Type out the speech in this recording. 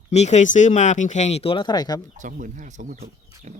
มีเคยซื้อมาแพงๆนี่ตัวละเท่าไหร่ครับ 25,000 26,000